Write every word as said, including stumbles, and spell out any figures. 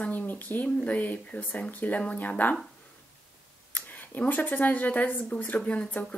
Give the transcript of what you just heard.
Soni Miki, do jej piosenki Lemoniada. I muszę przyznać, że teledysk był zrobiony całkowicie.